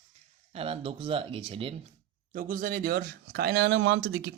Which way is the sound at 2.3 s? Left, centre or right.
Right.